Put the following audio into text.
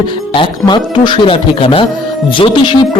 একমাত্র সেরা ঠিকানা জ্যোতিষী।